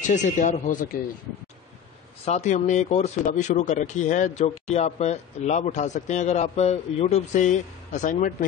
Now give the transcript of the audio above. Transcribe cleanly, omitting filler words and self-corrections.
अच्छे से तैयार हो सके। साथ ही हमने एक और सुविधा भी शुरू कर रखी है जो कि आप लाभ उठा सकते हैं। अगर आप YouTube से असाइनमेंट नहीं।